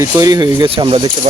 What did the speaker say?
তৈরি হয়ে গেছে, আমরা দেখতে।